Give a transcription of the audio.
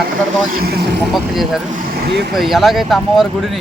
పెడదామని చెప్పేసి కుంభక్కు చేశారు. ఈ ఎలాగైతే అమ్మవారి గుడిని